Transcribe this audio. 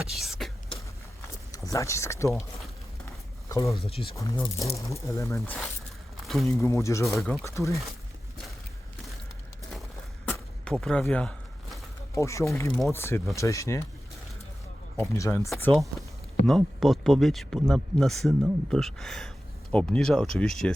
Zacisk. Zacisk to kolor zacisku, nieodzowny element tuningu młodzieżowego, który poprawia osiągi mocy jednocześnie obniżając co? No, podpowiedź na syna, proszę. Obniża oczywiście.